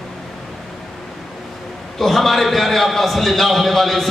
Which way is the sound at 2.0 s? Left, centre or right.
Centre.